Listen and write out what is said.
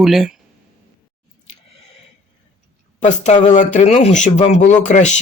Поставила триногу, щоб вам було краще.